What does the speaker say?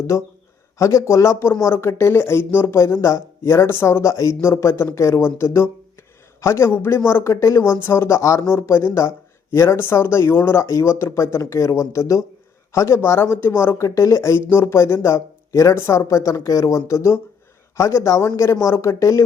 ಹಾಗೆ ಕೊಲ್ಲಾಪುರ ಮಾರುಕಟ್ಟೆಯಲ್ಲಿ 500 ರೂಪಾಯಿದಿಂದ 2500 ರೂಪಾಯಿ ತನಕ ಇರುವಂಥದ್ದು. ಹಾಗೆ ಹುಬ್ಳಿ ಮಾರುಕಟ್ಟೆಯಲ್ಲಿ 1600 ರೂಪಾಯಿದಿಂದ 2750 ರೂಪಾಯಿ ತನಕ ಇರುವಂಥದ್ದು. ಹಾಗೆ ಬಾರಾಮತಿ ಮಾರುಕಟ್ಟೆಯಲ್ಲಿ 500 ರೂಪಾಯಿದಿಂದ 2000 ರೂಪಾಯಿ ತನಕ ಇರುವಂಥದ್ದು. ಹಾಗೆ ದಾವಣಗೆರೆ ಮಾರುಕಟ್ಟೆಯಲ್ಲಿ.